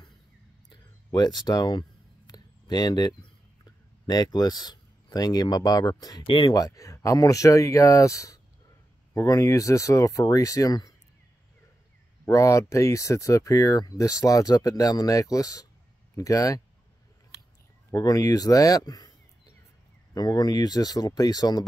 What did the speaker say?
Whetstone, pendant, necklace, thingy, my bobber. Anyway, I'm going to show you guys. We're going to use this little ferrocerium rod piece that's up here. This slides up and down the necklace. Okay. We're going to use that. And we're going to use this little piece on the